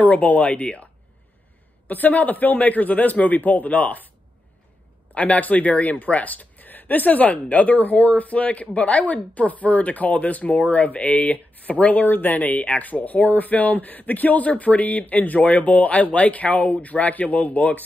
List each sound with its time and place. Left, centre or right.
0.0 s speech: left
1.9 s a man's voice: left
5.1 s speech: left